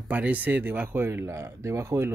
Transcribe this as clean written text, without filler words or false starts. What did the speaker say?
Aparece debajo de los.